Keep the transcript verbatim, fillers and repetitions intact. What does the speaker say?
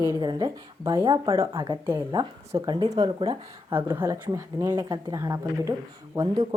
ಹೇಳಿದ್ದಾರೆ ಅಂದರೆ ಭಯ ಪಡೋ ಅಗತ್ಯ ಇಲ್ಲ. ಸೊ ಖಂಡಿತವಾಗ್ಲೂ ಕೂಡ ಗೃಹಲಕ್ಷ್ಮಿ ಹದಿನೇಳನೇ ಕಂತಿನ ಹಣ ಬಂದುಬಿಟ್ಟು ಒಂದು.